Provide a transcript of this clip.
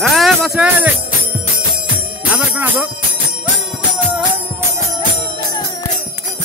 বসে। নাচো, একটু নাচো।